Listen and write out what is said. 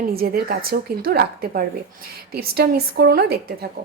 নিজেদের কাছেও কিন্তু রাখতে পারবে। টিপসটা মিস করো না, দেখতে থাকো।